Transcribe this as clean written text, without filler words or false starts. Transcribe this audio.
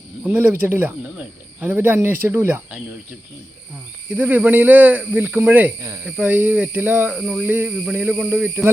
ഒന്നും ലഭിച്ചിട്ടില്ല. ഒന്നും വേണ്ട. അതിനെപ്പറ്റി അന്വേഷിച്ചിട്ടുമില്ല. അന്വേഷിച്ചിട്ടുമില്ല. ഇത് വിപണിയിൽ വിൽക്കുമ്പോഴേ, ഇപ്പോൾ ഈ വെറ്റില നുള്ളി വിപണിയിൽ കൊണ്ട് വിറ്റ്.